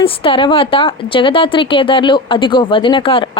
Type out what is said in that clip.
తర్వాత జగదాత్రి కేదార్లు అదిగో వదిన కార్.